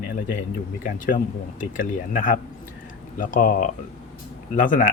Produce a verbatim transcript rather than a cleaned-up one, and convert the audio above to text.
เนี่ยเราจะเห็นอยู่มีการเชื่อมห่วงติดกับเหรียญนะครับ แล้วก็ ลักษณะ